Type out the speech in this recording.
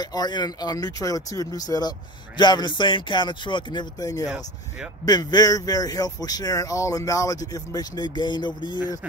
Are in a new trailer too, a new setup, driving the same kind of truck and everything else. Yep. Been very, very helpful sharing all the knowledge and information they gained over the years.